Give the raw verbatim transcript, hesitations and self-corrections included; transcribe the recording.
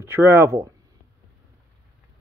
Travel.